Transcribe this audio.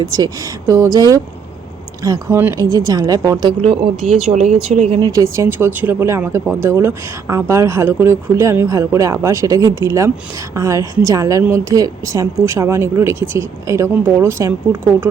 তো যাই হোক, এখন এই যে জানলায় পর্দাগুলো ও দিয়ে চলে গেছিলো, এখানে ড্রেস চেঞ্জ করছিলো বলে আমাকে পর্দাগুলো আবার ভালো করে খুলে আমি ভালো করে আবার সেটাকে দিলাম। আর জানলার মধ্যে শ্যাম্পু সাবান এগুলো রেখেছি, এরকম বড় শ্যাম্পুর কৌটো।